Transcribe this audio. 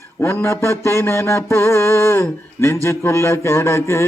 உன்னை பத்தி நினப்பு நெஞ்சுக்குள்ள கிடக்கு.